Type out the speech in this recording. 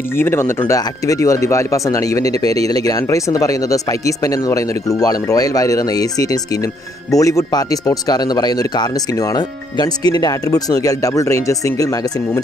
Event വന്നിട്ടുണ്ട്. Activate your Diwali pass എന്നാണ് ഈവന്റിന്റെ പേര്. ഇതിലെ ഗ്രാൻഡ് പ്രൈസ് എന്ന് പറയുന്നത് സ്പൈക്കി സ്പെൻ എന്ന് പറയുന്ന ഒരു ഗ്ലൂ വാളും റോയൽ വാരിയർ എന്ന AC18 സ്കിന്നും Bollywood party sports car എന്ന് പറയുന്ന ഒരു കാറിന്റെ സ്കിന്നുമാണ്. ഗൺ സ്കിന്നിന്റെ ആട്രിബ്യൂട്ട്സ് നോക്കിയാൽ double range, single magazine, movement.